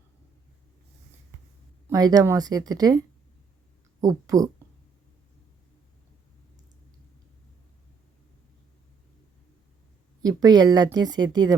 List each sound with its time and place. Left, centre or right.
1.9 s speech: centre
4.0 s speech: centre
10.2 s speech: centre